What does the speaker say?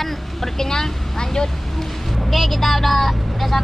Perut kenyang, lanjut. Oke, kita udah sampai.